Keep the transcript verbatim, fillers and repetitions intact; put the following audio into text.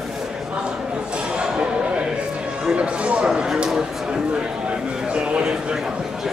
I mean, I've seen some of your work.